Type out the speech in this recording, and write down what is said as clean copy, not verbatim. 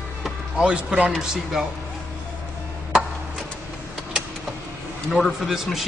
Always put on your seatbelt. In order for this machine